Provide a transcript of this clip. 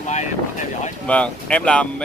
Mai em theo dõi. Vâng, em làm.